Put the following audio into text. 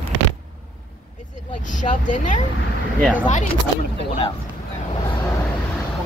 Is it like shoved in there? Yeah. Because I didn't see I'm gonna pull it out.